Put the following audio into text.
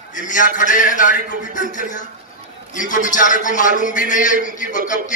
ये मियाँ खड़े हैं दाढ़ी टोपी पहनकर यहाँ, इनको बेचारे को मालूम भी नहीं है उनकी वक्फ की।